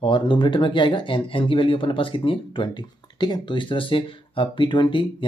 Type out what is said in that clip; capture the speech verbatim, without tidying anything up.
और न्यूमरेटर में क्या आएगा, एन, एन की वैल्यू अपने पास कितनी है, ट्वेंटी, ठीक है। तो इस तरह से पी ट्वेंटी।